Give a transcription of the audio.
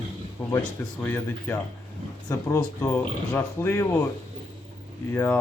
побачити своє дитя. Це просто жахливо. Я